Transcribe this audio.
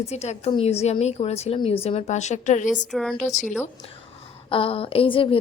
Visit একদম মিউজিয়ামেই করেছিলাম। মিউজিয়ামের পাশে একটা রেস্টুরেন্টও ছিল। এই যে।